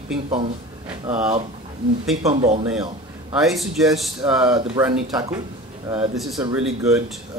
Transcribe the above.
Ping pong ball nail. I suggest the brand Nittaku. This is a really good